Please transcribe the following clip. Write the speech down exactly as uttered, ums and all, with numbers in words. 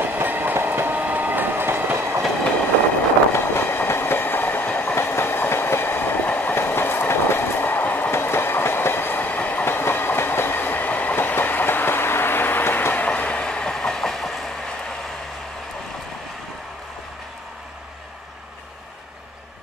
(no speech)